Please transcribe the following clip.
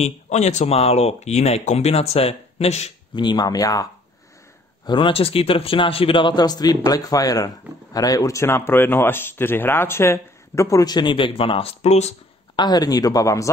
O něco málo jiné kombinace, než vnímám já. Hru na český trh přináší vydavatelství Blackfire. Hra je určená pro 1 až 4 hráče, doporučený věk 12+ a herní doba vám